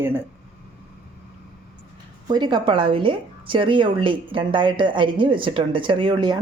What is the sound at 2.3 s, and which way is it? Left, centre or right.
A woman's voice, centre.